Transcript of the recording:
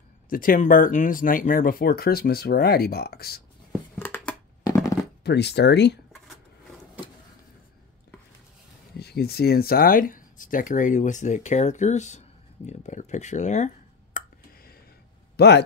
The Tim Burton's Nightmare Before Christmas variety box. Pretty sturdy. As you can see inside, it's decorated with the characters. Get a better picture there. But